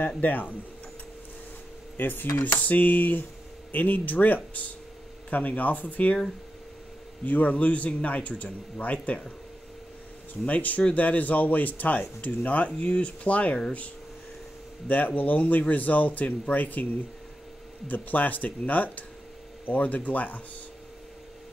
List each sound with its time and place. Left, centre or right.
0.2 s speech: left
2.0 s cutlery: left
2.6 s speech: left
7.2 s speech: left
10.4 s speech: left
14.9 s speech: left
17.8 s speech: left